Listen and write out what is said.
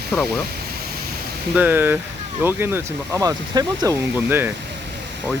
더라고요. 근데 여기는 지금 아마 지금 세 번째 오는 건데